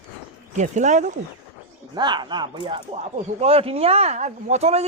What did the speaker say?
ક્યાંથી લાવ્યો તો? ના ના ભાઈ, આ તો આપણો છોકરો ટીનિયા, આ મોચો લઈ.